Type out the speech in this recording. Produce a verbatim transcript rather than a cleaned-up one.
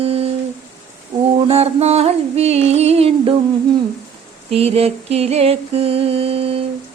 ഉണർന്നാൽ വീണ്ടും തിരക്കിലേക്ക്.